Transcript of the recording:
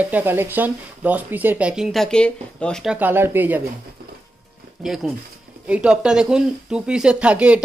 একটা কালেকশন, 10 পিসের প্যাকিং থাকে, 10টা কালার পেয়ে যাবেন। দেখুন এই টপটা দেখুন, 2 পিসের থাকে।